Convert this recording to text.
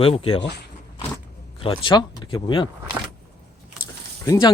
해볼게요. 그렇죠? 이렇게 보면 굉장히.